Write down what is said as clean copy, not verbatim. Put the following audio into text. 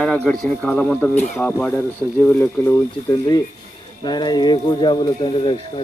ఆయన గడిచిన కాలం అంతా మీరు కాపాడారు, సజీవ లెక్కలో ఉంచి తండ్రి నాయన ఈ వేకుజాములో తండ్రి రక్షక.